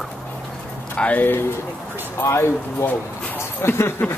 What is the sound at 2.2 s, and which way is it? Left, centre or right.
Speech, left.